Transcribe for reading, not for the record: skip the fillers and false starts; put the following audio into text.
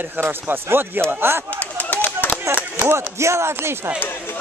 Хорош спас. Вот Гела, а? Вот, Гела, отлично.